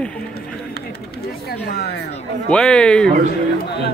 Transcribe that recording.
Wave.